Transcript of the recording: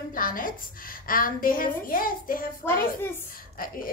Planets, and they have, yes, they have. What is this?